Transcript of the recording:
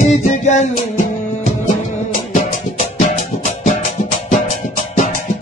Jigéen.